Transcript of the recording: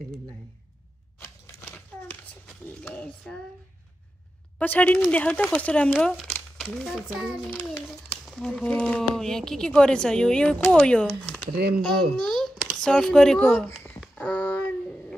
पछाडि नि देखाउ त कस्तो राम्रो। ओहो, यहाँ के के गरेछ यो? यो को हो यो? रेम्बो। सर्फ गरेको।